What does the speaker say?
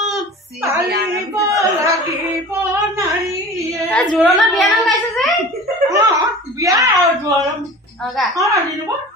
পালিব লাগিব নাৰীয়ে। জোৰোণত বিয়া নাম গাইছে যে। অ, বিয়া আৰু জোৰণ। অ, গা। অ, দিলো।